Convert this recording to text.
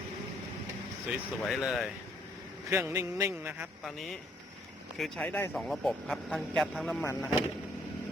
สวยๆเลย เครื่องนิ่งๆนะครับ ตอนนี้ คือใช้ได้ 2 ระบบครับ ทั้งแก๊สทั้งน้ำมันนะครับ